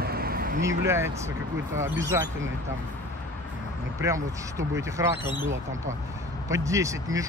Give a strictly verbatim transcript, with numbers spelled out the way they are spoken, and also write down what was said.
не является какой-то обязательной там, ну, прям вот чтобы этих раков было там по, по десять мешков.